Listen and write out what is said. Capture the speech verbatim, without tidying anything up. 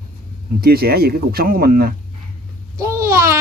Mình chia sẻ về cái cuộc sống của mình nè.